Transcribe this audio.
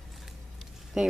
They